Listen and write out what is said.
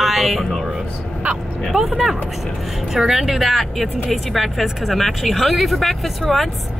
Both on Melrose. Oh, yeah. Both on Melrose. Yeah. So we're gonna do that, get some tasty breakfast because I'm actually hungry for breakfast for once.